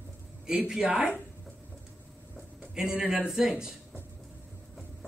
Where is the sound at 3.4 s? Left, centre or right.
Centre.